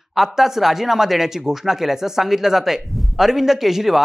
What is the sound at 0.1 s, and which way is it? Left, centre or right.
Speech, centre.